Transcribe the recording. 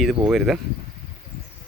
ചെയ്ത് പോകരുത്.